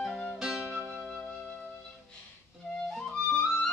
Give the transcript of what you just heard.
(no speech)